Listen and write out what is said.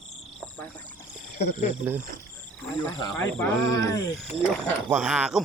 ไป เดินเดิน ไปไป ว่าหาก็